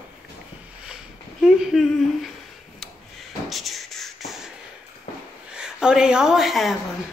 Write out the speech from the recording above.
Oh, they all have them.